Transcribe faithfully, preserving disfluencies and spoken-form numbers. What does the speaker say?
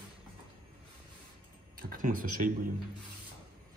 А как мы сушить будем?